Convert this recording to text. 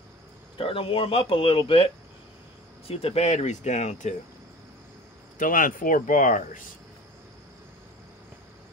Starting to warm up a little bit. Let's see what the battery's down to. Still on 4 bars.